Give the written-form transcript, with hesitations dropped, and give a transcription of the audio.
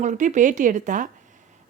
அவங்கள்ட்ட பேட்டி எடுத்தால்.